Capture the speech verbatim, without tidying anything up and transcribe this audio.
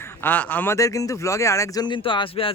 আমাদের কিন্তু ভ্লগে আরেকজন কিন্তু আসবে।